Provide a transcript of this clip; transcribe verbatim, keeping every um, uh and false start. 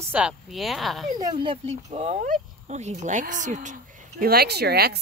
Up, yeah. Hello, lovely boy. Oh, he likes your, he likes your ex.